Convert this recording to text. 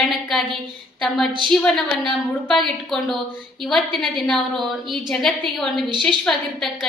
ಕಲ್ಯಾಣಕ್ಕಾಗಿ ತಮ್ಮ ಜೀವನವನ್ನು ಮುಡುಪಾಗಿಟ್ಕೊಂಡು ಇವತ್ತಿನ ದಿನ ಅವರು ಈ ಜಗತ್ತಿಗೆ ಒಂದು ವಿಶೇಷವಾಗಿರ್ತಕ್ಕ.